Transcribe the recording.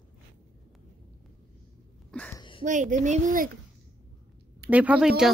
Wait, they maybe like... They probably just.